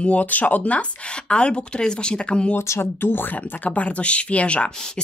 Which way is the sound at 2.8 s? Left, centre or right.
Left.